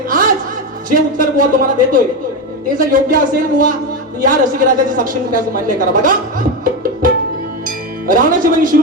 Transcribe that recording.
आज जे उत्तर बुवा तुम्हाला देतोय ते जर योग्य असेल बुवा, तर या रसिक राजाच्या साक्षीने त्याचं मान्य करा. बघा, रावणाची बहीण.